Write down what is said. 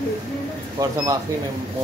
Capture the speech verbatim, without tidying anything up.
प्रथम आखिरी में।